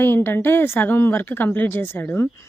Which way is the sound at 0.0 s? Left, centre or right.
Left.